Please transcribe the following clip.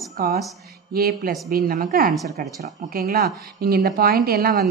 Cos A plus பின்னு நமக்கு answer கிடச்சிரும். ஓகேங்களா? நீங்கள் இந்த பாயிண்ட் எல்லாம் வந்து.